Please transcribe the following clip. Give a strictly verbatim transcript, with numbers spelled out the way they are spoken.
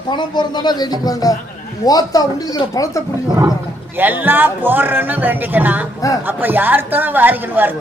பணம் போறதாண்டா வேண்டிக்குவாங்க. ஓத்தா உண்டிருக்கிற பணத்தை புடிங்கி வர போறாங்க. எல்லாம் போடுறேன்னு வேண்டிக்கணும். அப்ப யார் தான் வாரிக்கணும்?